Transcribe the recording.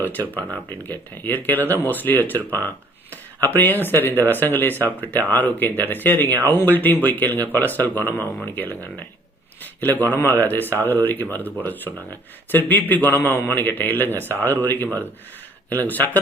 வச்சுருப்பானா அப்படின்னு கேட்டேன். இயற்கையில் தான் மோஸ்ட்லி வச்சுருப்பான். அப்புறம் ஏன் சார் இந்த விஷங்களே சாப்பிட்டுட்டு ஆரோக்கியம் தானே? சரிங்க, அவங்கள்ட்டையும் போய் கேளுங்க, கொலஸ்ட்ரால் குணமாகுமான்னு கேளுங்கண்ணே. இல்லை குணமாகாது, சாகிற வரைக்கும் மருந்து போட சொன்னாங்க. சரி, பிபி குணமாகுமான்னு கேட்டேன். இல்லைங்க, சாகிற வரைக்கும் மருந்து இல்லைங்க. சக்கரை.